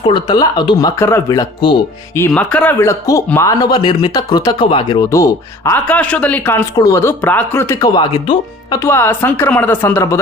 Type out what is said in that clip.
ಕೊಳ್ಳುತ್ತಲ್ಲ, ಅದು ಮಕರ ವಿಳಕ್ಕು. ಈ ಮಕರ ವಿಳಕ್ಕು ಮಾನವ ನಿರ್ಮಿತ ಕೃತಕವಾಗಿರುವುದು. ಆಕಾಶದಲ್ಲಿ ಕಾಣಿಸ್ಕೊಳ್ಳುವುದು ಪ್ರಾಕೃತಿಕವಾಗಿದ್ದು ಅಥವಾ ಸಂಕ್ರಮಣದ ಸಂದರ್ಭದಲ್ಲಿ.